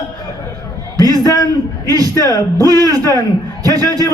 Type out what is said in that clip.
Bizden işte bu yüzden Keçeci.